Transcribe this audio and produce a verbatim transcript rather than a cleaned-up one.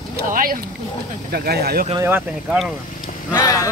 Un caballo. Gracias a Dios que no llevaste ese carro. No.